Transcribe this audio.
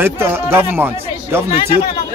Gavumenti yetu.